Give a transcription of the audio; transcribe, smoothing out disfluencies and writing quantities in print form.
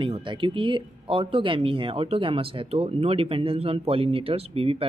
नहीं होता है, क्योंकि ये ऑटोगैमी है, ऑटोगैमस है, तो no dependence on pollinators,